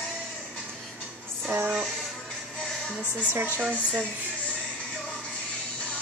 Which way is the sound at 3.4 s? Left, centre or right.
Right.